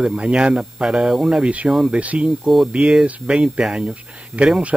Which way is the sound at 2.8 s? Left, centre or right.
Centre.